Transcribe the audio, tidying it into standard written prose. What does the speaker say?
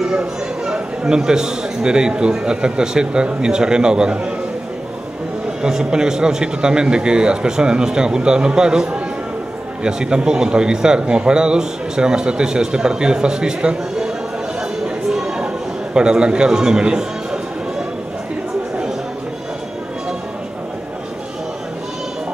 Non tes dereito a esta tarxeta nin che renovan. Entón supoño que será un xeito tamén de que as persoas non estén apuntadas no paro e así tampouco contabilizar como parados. Será unha estrategia deste partido fascista para blanquear os números.